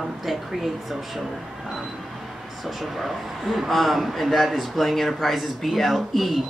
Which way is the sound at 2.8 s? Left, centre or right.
Centre.